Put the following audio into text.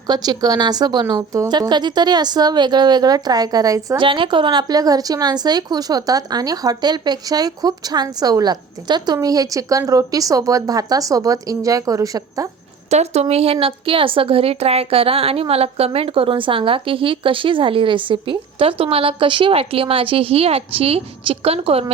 Chicken असं बनवतो. तर कधीतरी असं वेगळं वेगळं ट्राय करायचं, जेणेकरून आपल्या घरची माणसंही खुश होतात आणि हॉटेलपेक्षाही खूप छान चव लागते. तर तुम्ही हे चिकन रोटीसोबत, भातासोबत एन्जॉय करू शकता. तर तुम्ही हे नक्की असं घरी ट्राय करा आणि मला कमेंट करून सांगा की ही कशी झाली रेसिपी. तर तुम्हाला कशी वाटली माझी ही आजची चिकन कोरमे.